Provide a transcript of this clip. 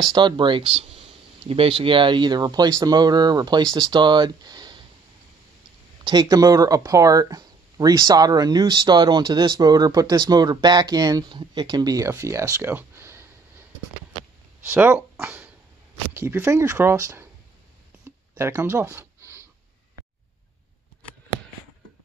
Stud breaks, you basically got to either replace the motor, replace the stud, take the motor apart, resolder a new stud onto this motor, put this motor back in. It can be a fiasco. So, keep your fingers crossed that it comes off.